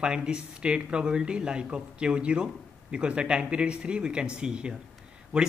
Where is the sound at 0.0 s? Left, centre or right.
Centre.